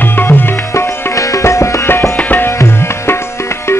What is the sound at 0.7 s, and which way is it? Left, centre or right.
Music, left.